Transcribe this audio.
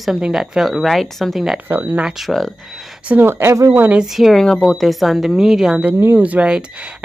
Something that felt right, something that felt natural. So now everyone is hearing about this on the media, on the news, right?